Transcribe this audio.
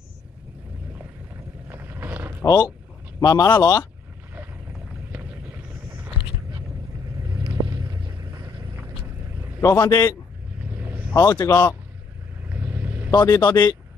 好，慢慢啦，攞啊！攞翻啲，好，直落，多啲多啲。